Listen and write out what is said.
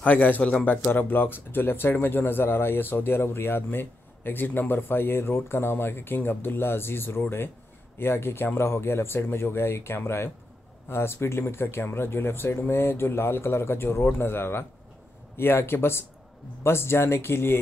Hi guys, welcome back to Arab blogs. जो left side में जो नज़र आ रहा है ये सऊदी अरब रियाद में एग्जिट नंबर 5, ये रोड का नाम आके किंग अब्दुल्ला अजीज़ रोड है। ये आके कैमरा हो गया, लेफ्ट साइड में जो गया ये कैमरा है, स्पीड लिमिट का कैमरा। जो लेफ्ट साइड में जो लाल कलर का जो रोड नज़र आ रहा, ये आके बस जाने के लिए।